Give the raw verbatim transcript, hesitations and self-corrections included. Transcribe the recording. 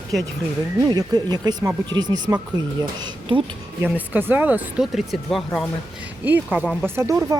п'ять гривень. Ну, яке, якесь, мабуть, різні смаки є. Тут, я не сказала, сто тридцять два грами. І кава «Амбасадор».